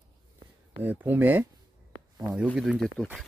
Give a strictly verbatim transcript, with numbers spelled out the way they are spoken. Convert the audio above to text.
예, 봄에 어, 여기도 이제 또.